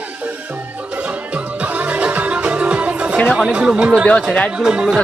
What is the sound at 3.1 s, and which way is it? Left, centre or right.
Speech, centre.